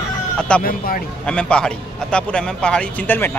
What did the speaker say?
Attapur. MM Pahadi. Attapur MM Pahadi, Chintalmet.